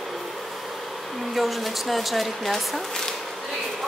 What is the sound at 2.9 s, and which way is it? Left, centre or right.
Bee, centre.